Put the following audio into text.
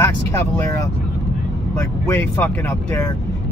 Max Cavalera, like way fucking up there.